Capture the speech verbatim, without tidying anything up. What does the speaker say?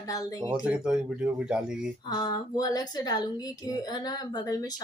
डाल देंगे। तो हो सके तो ये वीडियो भी डालेगी। हाँ, वो अलग से डालूंगी कि है ना, बगल में।